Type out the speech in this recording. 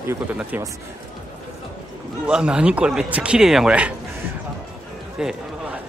いうことになっています。うわ、何これ、めっちゃ綺麗やんこれ。で、